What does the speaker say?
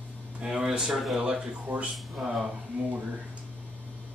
And we're going to start the electric horse motor.